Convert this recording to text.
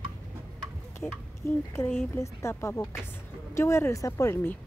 Qué increíbles tapabocas. Yo voy a regresar por el mío.